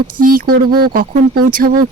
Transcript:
কি করব, কখন পৌঁছাবো।